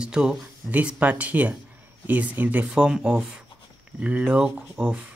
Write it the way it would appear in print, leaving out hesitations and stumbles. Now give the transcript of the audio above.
2, this part here is in the form of log of